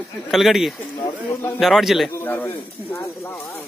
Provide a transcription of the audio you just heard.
ಕಲಘಟಗಿ, ಧಾರವಾಡ ಜಿಲ್ಲೆ.